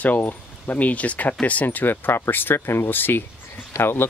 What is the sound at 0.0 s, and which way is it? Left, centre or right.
Speech, left.